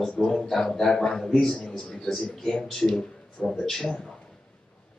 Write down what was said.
Was going down that line of reasoning is because it came to from the channel.